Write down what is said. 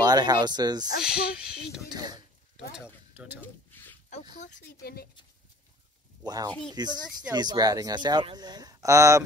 Lot of houses. Of course we Don't tell them. Don't tell them. Don't tell them. Of course we didn't. Wow, he's ratting us out.